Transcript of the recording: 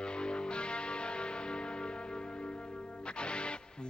(no speech)